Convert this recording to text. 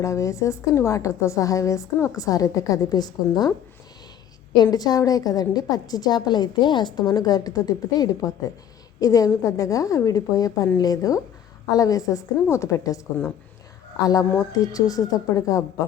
వేసేసుకుని వాటర్తో సహా వేసుకుని ఒకసారి అయితే కదిపేసుకుందాం. ఎండు చావిడే కదండి, పచ్చి చేపలు అయితే వేస్తామని గరిటెతో తిప్పితే విడిపోతాయి. ఇదేమి పెద్దగా విడిపోయే పని లేదు. అలా వేసేసుకుని మూత పెట్టేసుకుందాం. అలా మూత తీసి చూసేటప్పటికి అబ్బా.